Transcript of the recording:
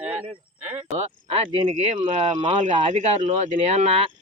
దీనికి మామూలుగా అధికారులు దీని ఏమన్నా.